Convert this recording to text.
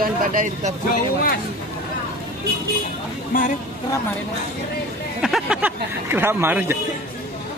Badai tetap jauh, Mas. Mari, kerap mari. Kerap mari.